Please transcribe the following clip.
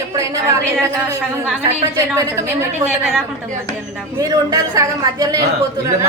ఎప్పుడైనా వాళ్ళు అయిపోయేదాకా సగం కాగానే సర్పంచ్ వెళ్ళిపోయినాక మేము మీటింగ్ అయిపోయేదాకా ఉంటాం, మధ్యాహ్నం దాకా. మీరు ఉండాలి, సగం మధ్యలో వెళ్ళిపోతున్నారు.